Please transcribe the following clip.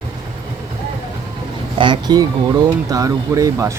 একই গরম, তার উপরে বাস।